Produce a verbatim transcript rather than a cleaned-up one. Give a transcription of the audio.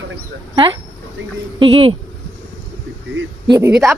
Hah? Iki. Bibit. Ya bibit apa?